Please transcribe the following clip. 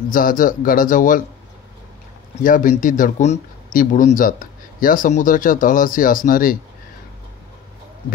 जहाजं गडाजवळ या भिंतीत धडकून ती बुडून जात. या समुद्राच्या तळाशी असणारे.